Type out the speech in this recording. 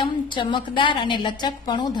ચમકદાર અને લચકપણું.